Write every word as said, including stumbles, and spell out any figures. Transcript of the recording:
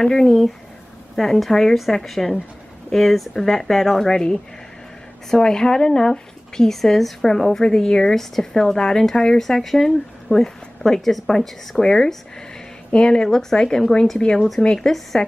Underneath that entire section is vet bed already. So I had enough pieces from over the years to fill that entire section with like just a bunch of squares. And it looks like I'm going to be able to make this section.